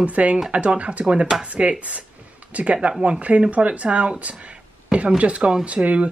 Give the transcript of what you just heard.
Something, I don't have to go in the baskets to get that one cleaning product out. If I'm just going to